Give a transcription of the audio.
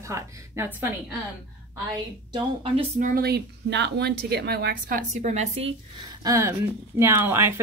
Pot. Now it's funny, I'm just normally not one to get my wax pot super messy. Now for